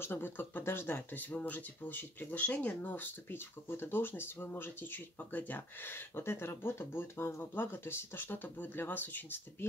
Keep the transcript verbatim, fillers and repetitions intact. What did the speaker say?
Нужно будет как подождать, то есть вы можете получить приглашение, но вступить в какую-то должность вы можете чуть погодя. Вот эта работа будет вам во благо, то есть это что-то будет для вас очень стабильно.